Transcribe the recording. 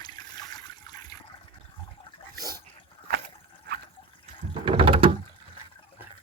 (no speech)